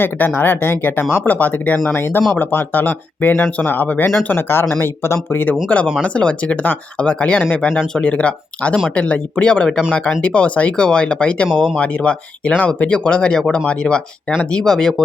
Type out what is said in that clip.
கிட்ட நிறையா டைம் கேட்டேன், மாப்பிள்ளை பார்த்துக்கிட்டே இருந்தா. நான் எந்த மாப்பிள்ளை பார்த்தாலும் வேண்டான்னு சொன்னேன். அவள் வேண்டான்னு சொன்ன காரணமே இப்போ தான் புரியுது. உங்களை அவள் மனசில் வச்சுக்கிட்டு தான் அவள் கல்யாணமே வேண்டான்னு சொல்லியிருக்கிறா. அது மட்டும் இல்லை, இப்படியே அவளை விட்டோம்னா கண்டிப்பாக அவள் சைக்கோவா இல்லை பைத்தியமாவோ மாறிடுவா. இல்லைனா அவள் பெரிய கொலகாரியாக கூட மாறிடுவா. ஏன்னா தீபாவையே.